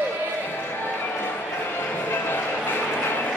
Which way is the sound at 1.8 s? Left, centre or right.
Left.